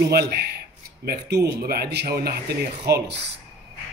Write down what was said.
ملح مكتوم، ما بعديش هوا الناحية التانية خالص.